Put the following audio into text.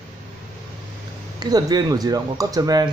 Kỹ thuật viên của di động cao cấp.vn.